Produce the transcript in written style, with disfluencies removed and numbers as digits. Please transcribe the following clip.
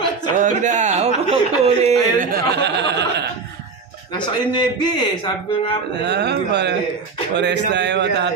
Huwag na, huwag mo kunin. Ayun po. Nasa 9 eh. Sabi ko nga po. Ah, pares tayo.